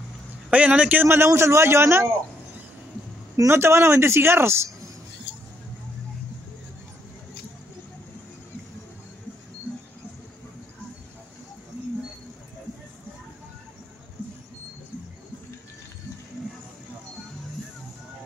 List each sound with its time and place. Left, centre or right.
0.5 s speech: right
1.1 s speech: right
3.4 s speech: right